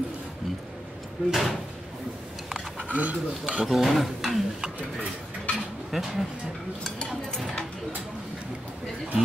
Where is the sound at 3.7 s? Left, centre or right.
Centre.